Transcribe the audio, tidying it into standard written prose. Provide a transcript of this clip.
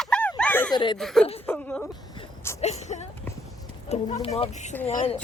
Neyse Reddit'te. Tamam. Dondum abi şunu yani.